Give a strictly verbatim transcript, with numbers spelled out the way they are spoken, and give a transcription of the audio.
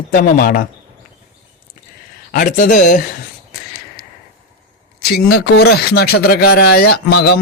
ഉത്തമമാണ്. അടുത്തത് ചിങ്ങക്കൂറ് നക്ഷത്രക്കാരായ മകം.